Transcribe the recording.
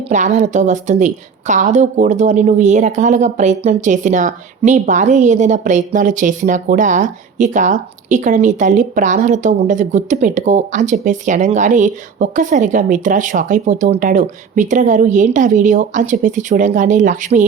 ప్రాణాలతో వస్తుంది. కాదు కూడదు అని నువ్వు ఏ రకాలుగా ప్రయత్నం చేసినా, నీ భార్య ఏదైనా ప్రయత్నాలు చేసినా కూడా ఇక ఇక్కడ నీ తల్లి ప్రాణాలతో ఉండదు, గుర్తు పెట్టుకో అని చెప్పేసి అనగానే ఒక్కసారిగా మిత్ర షాక్ అయిపోతూ ఉంటాడు. మిత్ర గారు ఏంటా వీడియో అని చెప్పేసి చూడంగానే లక్ష్మి.